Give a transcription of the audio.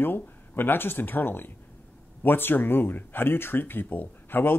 But not just internally. What's your mood? How do you treat people? How well